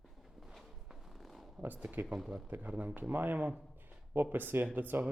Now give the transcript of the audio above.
Ось такий комплектик гарненький маємо. В описі до цього.